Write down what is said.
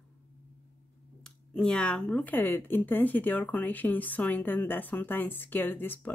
Yeah, look at it. Intensity or connection is so intense that sometimes scares this